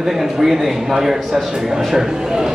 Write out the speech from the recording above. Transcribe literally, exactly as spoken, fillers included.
Living and breathing, not your accessory, I'm sure.